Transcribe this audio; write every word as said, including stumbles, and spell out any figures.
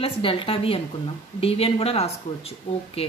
Plus delta V అనుకుందాం, డివి అని కూడా రాసుకోవచ్చు. ఓకే.